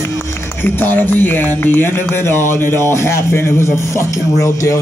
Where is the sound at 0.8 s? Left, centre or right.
Left.